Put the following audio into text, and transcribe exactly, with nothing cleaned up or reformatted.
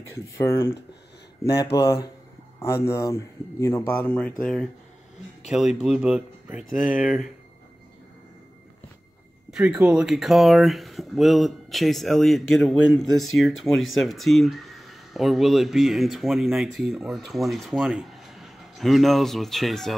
Confirmed. Napa on the, you know, bottom right there. Kelley Blue Book right there. Pretty cool looking car. Will Chase Elliott get a win this year, twenty seventeen, or will it be in twenty nineteen or twenty twenty? Who knows with Chase Elliott?